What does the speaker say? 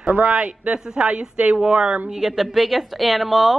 All right, this is how you stay warm. You get the biggest animal.